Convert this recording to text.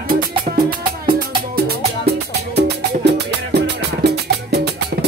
(no speech)